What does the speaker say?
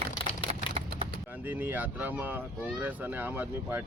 ગાંધીની યાત્રામાં કોંગ્રેસ અને આમ આદમી પાર્ટી.